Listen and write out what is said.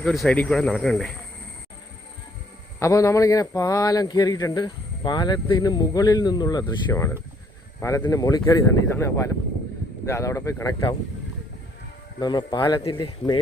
ഒരു സൈഡിൽ കൂടെ നടക്കണ്ടേ. അപ്പോൾ നമ്മളിങ്ങനെ പാലം കയറിയിട്ടുണ്ട്. പാലത്തിന് മുകളിൽ നിന്നുള്ള ദൃശ്യമാണിത്. പാലത്തിന്റെ മുകളിൽ കയറി തന്നെ ഇതാണ് ആ പാലം. ഇത് അതവിടെ പോയി കണക്റ്റ് ആവും. നമ്മൾ പാലത്തിന്റെ.